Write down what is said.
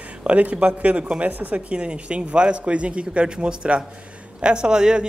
Olha que bacana, começa isso aqui, né, gente? Tem várias coisinhas aqui que eu quero te mostrar. Essa lareira